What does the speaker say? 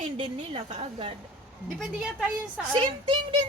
Din nila kaagad. Depende yata yun sa Same thing din.